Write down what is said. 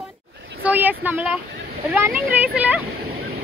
So yes, നമ്മൾ running റേസിൽ.